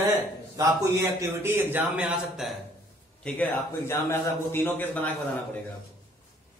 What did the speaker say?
है। तो आपको ये एक्टिविटी एग्जाम में आ सकता है, ठीक है, आपको एग्जाम में आ सकता है, आपको तीनों केस बना के बताना पड़ेगा आपको।